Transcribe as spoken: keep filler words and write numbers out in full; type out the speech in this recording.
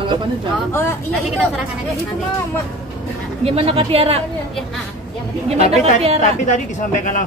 Oh, iya, itu kita serahkan aja itu mama. Gimana Kak Tiara? Ya, ya. Tapi Gimana Kak Tiara? tadi, tapi tadi disampaikan langsung.